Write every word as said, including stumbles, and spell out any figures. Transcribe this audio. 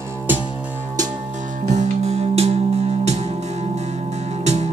(no speech)